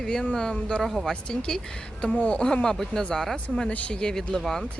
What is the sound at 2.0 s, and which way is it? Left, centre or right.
Speech, left.